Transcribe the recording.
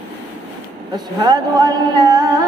أشهد أن لا.